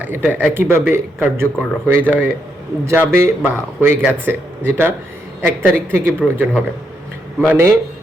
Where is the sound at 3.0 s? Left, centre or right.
Right.